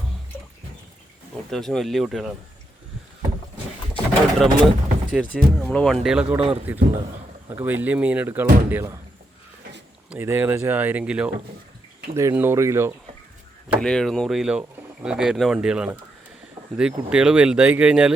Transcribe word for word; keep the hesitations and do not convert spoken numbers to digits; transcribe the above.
അത്യാവശ്യം വലിയ കുട്ടികളാണ്. ഡ്രമ്മ് ചിരിച്ച് നമ്മളെ വണ്ടികളൊക്കെ ഇവിടെ നിർത്തിയിട്ടുണ്ട്. അതൊക്കെ വലിയ മീൻ എടുക്കാനുള്ള വണ്ടികളാണ്. ഇത് ഏകദേശം ആയിരം കിലോ, ഇത് എണ്ണൂറ് കിലോ, ഇതിൽ എഴുന്നൂറ് കിലോ ഒക്കെ കയറുന്ന വണ്ടികളാണ്. ഇത് ഈ കുട്ടികൾ വലുതായി കഴിഞ്ഞാൽ.